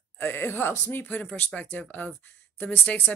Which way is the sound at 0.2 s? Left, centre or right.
Left.